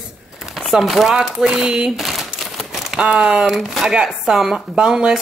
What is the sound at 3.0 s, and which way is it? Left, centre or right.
A woman's voice, centre.